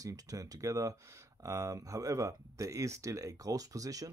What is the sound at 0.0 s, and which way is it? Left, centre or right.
Speech, right.